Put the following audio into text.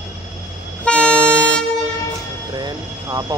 Train ఆప.